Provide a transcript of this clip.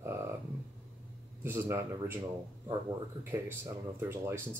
This is not an original artwork or case. I don't know if there's a license.